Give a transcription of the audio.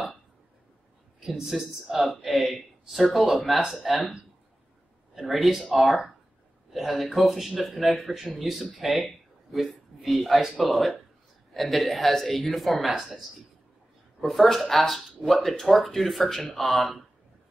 Consists of a circle of mass m and radius r that has a coefficient of kinetic friction mu sub k with the ice below it, and that it has a uniform mass density. We're first asked what the torque due to friction on